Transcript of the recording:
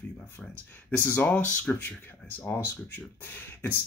You, my friends. This is all scripture, guys, all scripture. It's